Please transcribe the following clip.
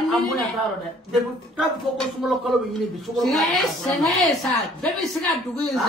An bonya t'a rɔ dɛ. Depuis k'a bɛ fɔ ko sunkalo kalo bɛ ɲini bi, sukaro. Sɛgɛn ye sɛgɛn ye sa, bɛɛ bɛ se ka dugu in.